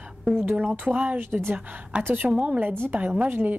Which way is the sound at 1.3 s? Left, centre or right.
Right.